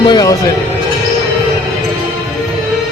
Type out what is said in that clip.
આવશે.